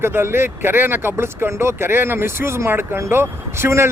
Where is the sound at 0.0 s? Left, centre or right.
Right.